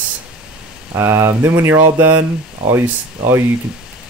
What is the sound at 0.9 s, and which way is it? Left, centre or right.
Speech, right.